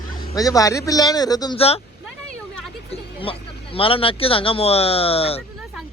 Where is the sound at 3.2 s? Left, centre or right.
Centre.